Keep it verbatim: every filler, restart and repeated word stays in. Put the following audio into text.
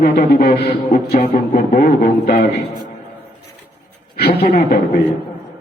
স্বাধীনতা দিবস উদযাপন করব এবং তার সূচনা পর্বে।